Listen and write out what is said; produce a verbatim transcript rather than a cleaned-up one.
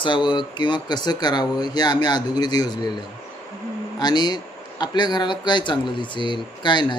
असावं किंवा कसं करावं हे आम्ही अगोदरच योजलेलं आहे. आणि आपल्या घराला काय चांगलं दिसेल, काय नाही.